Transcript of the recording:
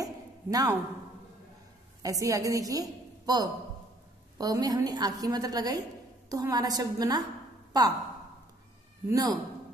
नाव। ऐसे ही आगे देखिए प, प में हमने आ की मात्रा लगाई तो हमारा शब्द बना पा। न।